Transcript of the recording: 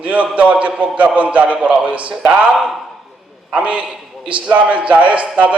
নিয়োগ দেওয়ার যে প্রজ্ঞাপন জারি করা হয়েছে, গান আমি ইসলামে জায়েজ না।